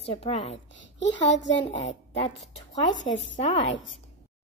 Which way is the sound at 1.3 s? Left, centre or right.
Left.